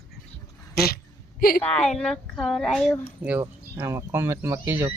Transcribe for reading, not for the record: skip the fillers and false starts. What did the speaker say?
કાંઈ ન ખવડાયું. જો આમાં કોમેન્ટમાં કીજો.